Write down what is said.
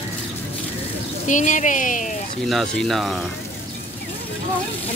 सीने पे। सीना सीना।